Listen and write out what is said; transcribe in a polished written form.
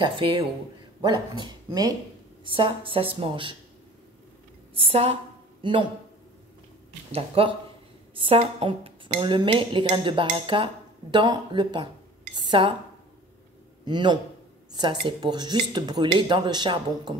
Café ou voilà. Mais ça, ça se mange. Ça, non. D'accord? Ça, on le met, les graines de baraka, dans le pain. Ça, non. Ça, c'est pour juste brûler dans le charbon, comme.